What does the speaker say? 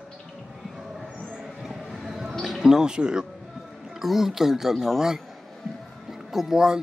No se junta el carnaval como antes.